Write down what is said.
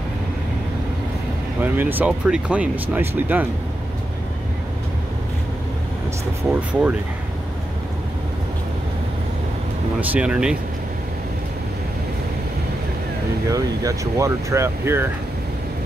But I mean, it's all pretty clean. It's nicely done. That's the 440. You want to see underneath? There you go. You got your water trap here.